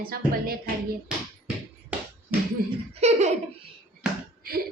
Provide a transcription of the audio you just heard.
સંપલ દેખાડીએ.